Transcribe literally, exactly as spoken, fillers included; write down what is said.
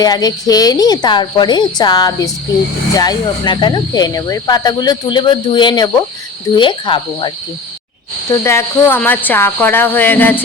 আগে খেয়ে নিই, তারপরে চা বিস্কিট যাই হোক না কেন খেয়ে নেবো। এই পাতাগুলো তুলে ধুয়ে নেব, ধুয়ে খাবো আর কি। তো দেখো আমার চা করা হয়ে গেছে।